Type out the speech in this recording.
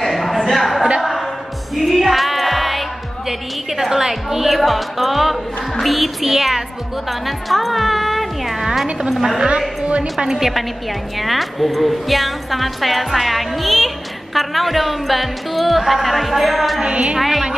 Udah. Hai. Jadi kita tuh lagi foto BTS, buku tahunan sekolah ya. Ini teman-teman aku, ini panitia-panitianya yang sangat saya sayangi karena udah membantu acara ini. Nih, namanya.